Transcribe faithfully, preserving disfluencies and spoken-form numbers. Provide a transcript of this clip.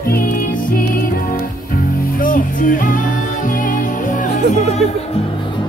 싫어. 쉽지 않은 여자.